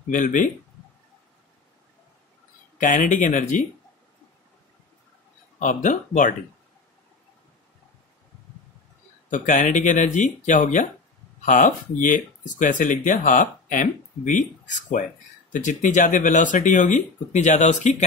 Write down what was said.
Will be kinetic energy of the body. तो kinetic energy क्या हो गया, हाफ, ये इसको ऐसे लिख दिया half m v square. तो जितनी ज्यादा वेलोसिटी होगी उतनी ज्यादा उसकी।